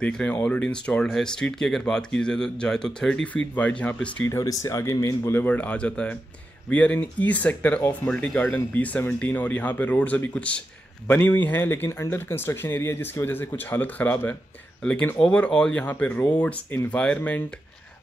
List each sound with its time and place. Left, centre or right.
0.0 s speech: centre
3.5 s speech: centre
4.2 s speech: left
4.5 s speech: left
5.3 s speech: left
14.8 s speech: centre